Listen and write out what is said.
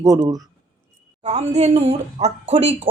গরুর। কামধেনুর আক্ষরিক।